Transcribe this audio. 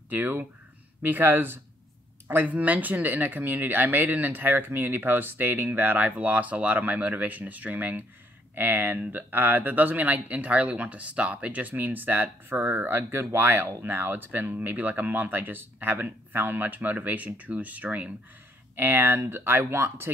do, because I've mentioned in a community, I made an entire community post stating that I've lost a lot of my motivation to streaming, and that doesn't mean I entirely want to stop. It just means that for a good while now, it's been maybe like a month, I just haven't found much motivation to stream. And I want to